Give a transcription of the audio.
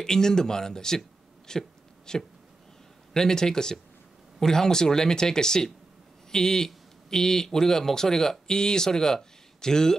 있는 듯 마는 듯 sip, sip, sip. Let me take a sip. 우리 한국식으로 let me take a sip. 우리가 목소리가 이 소리가 저.